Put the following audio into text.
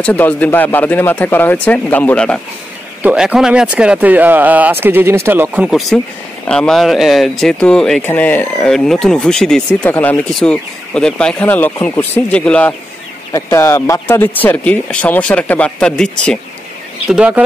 10 দিন বা 12 দিনের মাথায় করা হয়েছে গাম্বুরাটা। তো এখন আমি আজকে রাতে আজকে যে জিনিসটা লক্ষণ করছি, আমার যেহেতু এখানে নতুন ভুসি দিয়েছি, তখন আমি কিছু ওদের পায়খানা লক্ষণ করছি, যেগুলা একটা বার্তা দিচ্ছে আর কি, সমস্যার একটা বার্তা দিচ্ছে। তো দোয়া।